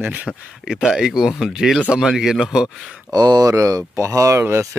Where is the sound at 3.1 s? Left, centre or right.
Right.